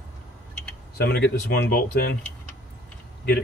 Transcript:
So I'm gonna get this one bolt in, get it